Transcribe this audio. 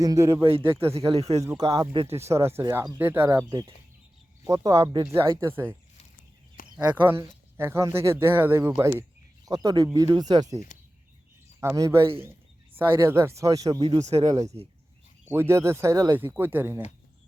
দিন ধরে ভাই দেখতেছি খালি ফেসবুকে আপডেটের সরাসরি আপডেট আর আপডেট, কত আপডেট যে আইতেছে। এখন এখন থেকে দেখা যাইব ভাই কতটি ভিডিও ছাড়ছি আমি ভাই, 4600 ভিডিও ছেড়ে লাইছি। কই দিয়াতে ছাইরা লাইছি কইতারি না।